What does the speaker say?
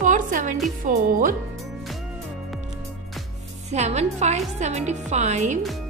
4 74, 7 5 75.